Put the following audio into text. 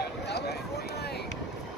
Fortnite.